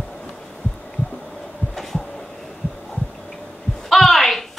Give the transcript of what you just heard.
Oi!